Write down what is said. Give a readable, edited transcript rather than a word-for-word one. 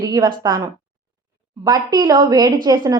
తిరిగి వస్తాను. బట్టీలో వేడి చేసిన.